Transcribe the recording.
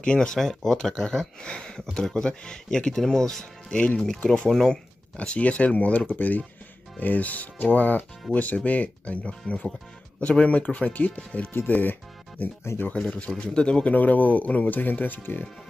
Aquí nos trae otra caja, otra cosa. Y aquí tenemos el micrófono. Así es el modelo que pedí. Es OA USB. Ay, no, no enfoca. USB Microphone Kit. El kit de... Ay, de bajar la resolución. Tengo que no grabo uno más, gente, así que...